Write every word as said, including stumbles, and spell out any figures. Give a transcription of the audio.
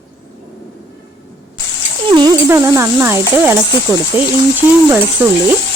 ഇനി ഇതൊന്ന് നന്നായിട്ട് ഇളക്കി കൊടുത്ത് ഇഞ്ചിയും വെളുത്തുള്ളി.